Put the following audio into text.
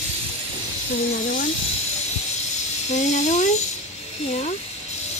Want another one? Want another one? Yeah?